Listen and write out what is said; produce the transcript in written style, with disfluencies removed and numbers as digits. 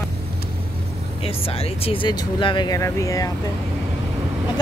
ये सारी चीज़ें, झूला वगैरह भी है यहाँ पे।